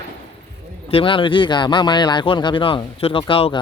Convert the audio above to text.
ทีมงานเวทีกะมาใหม่หลายคนครับพี่น้อง ชุดเก่าๆ กะ